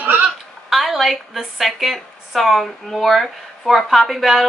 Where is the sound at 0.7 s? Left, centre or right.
Centre.